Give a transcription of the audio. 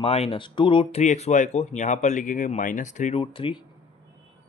Minus 2 root 3 xy को यहाँ पर लिखेंगे -3 रूट 3।